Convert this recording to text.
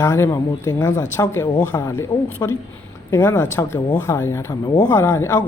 ကြားထဲမှာမို့သင်ခန်းစာ6ကဝေါဟာရလေးအိုး sorry သင်ခန်းစာ6ကဝေါဟာရနားထောင်မယ်ဝေါဟာရကနေအောက်။